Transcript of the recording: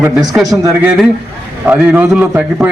Discussion జరిగేది. అది ఈ రోజుల్లో తగ్గిపోయి.